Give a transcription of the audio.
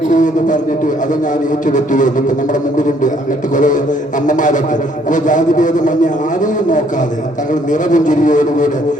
എന്ന് പറഞ്ഞിട്ട് അത് ഞാൻ ഏറ്റെടുത്തു എന്ന് ഇപ്പൊ നമ്മുടെ മുമ്പിലുണ്ട് അങ്ങനത്തെ കുറെ അമ്മമാരൊക്കെ. അപ്പൊ ജാതിഭേദമന്യേ ആരെയും നോക്കാതെ തങ്ങൾ നിറപുഞ്ചിരിയോടുകൂടെ.